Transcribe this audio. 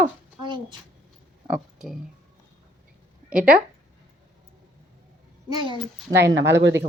Orange. ওকে, এটা? নয়ন। না না, ভালো করে দেখো।